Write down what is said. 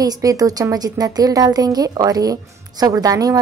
इस पे 2 चम्मच जितना तेल डाल देंगे और ये साबूदाने।